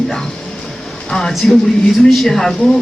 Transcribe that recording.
지금 우리 이준 씨하고.